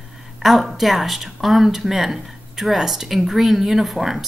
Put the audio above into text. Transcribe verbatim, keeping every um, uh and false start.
Out dashed armed men dressed in green uniforms.